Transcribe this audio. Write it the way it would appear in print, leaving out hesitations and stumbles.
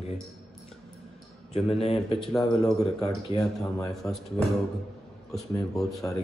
जो मैंने पिछला व्लॉग रिकॉर्ड किया था, my first vlog, उसमें बहुत सारे।